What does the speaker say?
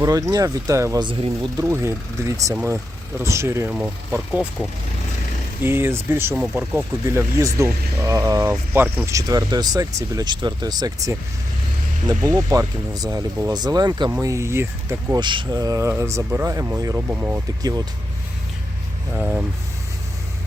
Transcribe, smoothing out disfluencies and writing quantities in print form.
Доброго дня, вітаю вас, Greenwood 2. Дивіться, ми розширюємо парковку і збільшуємо парковку біля в'їзду в паркінг четвертої секції. Біля четвертої секції не було паркінгу, взагалі була зеленка. Ми її також забираємо і робимо такі от.